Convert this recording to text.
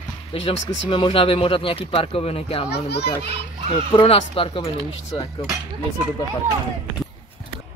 Takže tam zkusíme možná vymotat nějaký parkoviny, kámo, nebo tak. Nebo pro nás parkoviny, víš co, jako, něco to parkoviny.